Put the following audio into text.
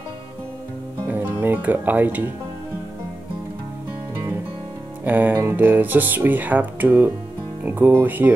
and make a ID, and just we have to go here.